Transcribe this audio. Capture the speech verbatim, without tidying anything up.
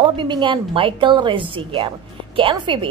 Bimbingan Michael Reiziger. K N V B.